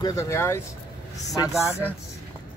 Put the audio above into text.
R$ 50. Uma adaga.